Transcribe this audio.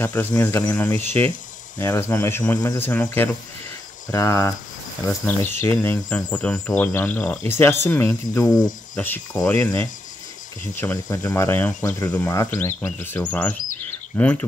Para as minhas galinhas não mexer, né? Elas não mexem muito, mas assim, eu não quero pra elas não mexer, né? Então, enquanto eu não tô olhando, ó. Essa é a semente da chicória, né? Que a gente chama de coentro do Maranhão, coentro do mato, né? Coentro selvagem. Muito